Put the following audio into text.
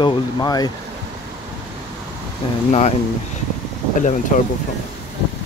Sold my 911 Turbo from.